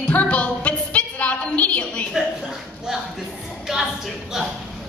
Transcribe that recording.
Purple, but spits it out immediately. Well, disgusting.